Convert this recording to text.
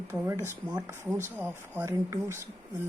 Provide smartphones of foreign tours will.